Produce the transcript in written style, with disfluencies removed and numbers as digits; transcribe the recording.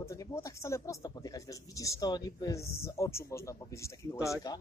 Bo to nie było tak wcale prosto podjechać, wiesz, widzisz to niby z oczu, można powiedzieć, takiego łazika.